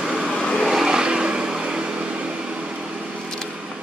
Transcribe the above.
(no speech)